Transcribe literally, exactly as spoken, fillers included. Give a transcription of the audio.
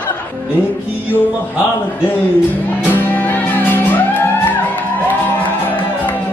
E Kioma Holiday.